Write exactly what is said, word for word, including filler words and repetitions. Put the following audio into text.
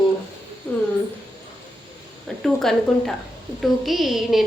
టూకి అనుకుంటా, టూకి నేను.